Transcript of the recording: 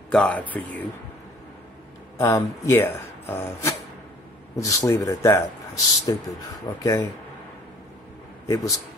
God for you. We'll just leave it at that. Stupid, okay? It was.